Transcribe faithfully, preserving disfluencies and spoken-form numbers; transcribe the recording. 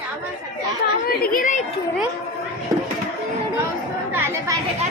गिराईक रे. झाले.